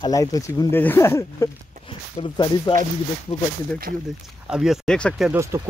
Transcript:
आ लागैत छै गुंडे जेना। मतलब शरीफ आदमी के देखबो करै छै, देखियौ देख। अब ये देख सकते हैं दोस्तों।